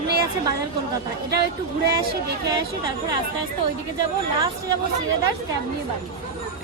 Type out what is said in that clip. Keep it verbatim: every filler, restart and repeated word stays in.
সামনেই আছে বাজার কলকাতা, এটাও একটু ঘুরে আসি, দেখে আসি, তারপরে আস্তে আস্তে ওইদিকে যাবো, লাস্ট যাবো শ্রীলেদার্স, ক্যাব নিয়ে বাড়ি।